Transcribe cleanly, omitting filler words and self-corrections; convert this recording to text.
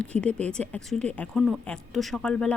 খিদে পেয়েছে। অ্যাকচুয়ালি এখনও এত সকালবেলা।